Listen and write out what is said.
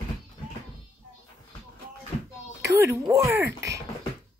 Good work.